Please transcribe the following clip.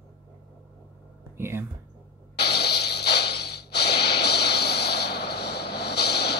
IM.